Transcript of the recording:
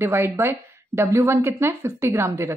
Divide by W1 कितना है, 50 ग्राम दे रखा।